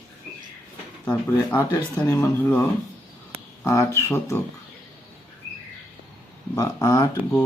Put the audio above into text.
তারপরে 8-এর স্থানীয় মান হলো 8 শতক বা 8 গুণ।